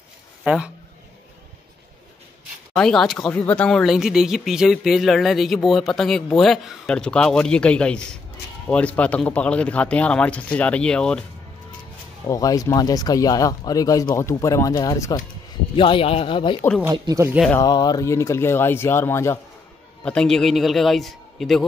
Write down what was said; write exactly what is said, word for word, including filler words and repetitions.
आया भाई आज काफ़ी पतंग उड़ रही थी, देखिए पीछे भी पेज लड़ रहे हैं, देखिए वो है पतंग एक वो है लड़ चुका है और ये गई गाइस। और इस पतंग को पकड़ के दिखाते हैं यार, हमारी छत से जा रही है। और ओ गाइस मांझा इसका ये आया, अरे गाइस बहुत ऊपर है मांझा यार इसका, या या, या भाई, अरे भाई निकल गया यार, ये निकल गया गाइस यार मांझा, पतंग ये गई निकल गया गाइस, ये देखो।